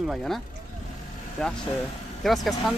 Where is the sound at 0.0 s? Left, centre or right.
Centre.